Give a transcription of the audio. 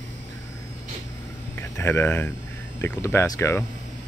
Got that nickel Tabasco.